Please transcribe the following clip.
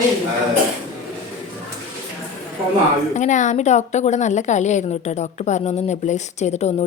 അങ്ങനെ ആമി ഡോക്ടറെ കൂടെ നല്ല കളിയായിരുന്നു കേട്ടോ. ഡോക്ടർ പറഞ്ഞു ഒന്ന് നെബുലൈസ് ചെയ്തിട്ട് ഒന്നുകൂടി.